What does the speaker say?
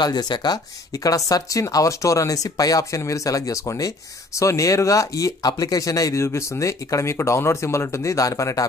చేశాక ఇక్కడ search in our store అనేసి పై ఆప్షన్ మీరు సెలెక్ట్ చేసుకోండి. సో నేరుగా ఈ అప్లికేషన్ ఇది చూపిస్తుంది. ఇక్కడ మీకు డౌన్లోడ్ సింబల్ ఉంటుంది, దానిపైన ట్యాప్.